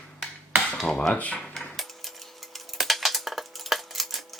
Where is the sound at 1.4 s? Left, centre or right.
Centre.